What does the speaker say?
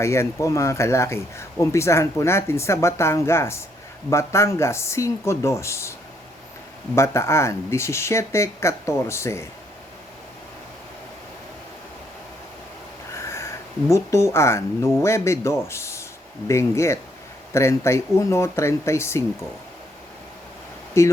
Ayan po mga kalaki. Umpisahan po natin sa Batangas. Batangas 5-2. Bataan 17-14. Butuan 9-2. Benguet 31-35.